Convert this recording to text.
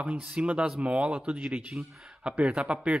Em cima das molas, tudo direitinho. Apertar pra apertar.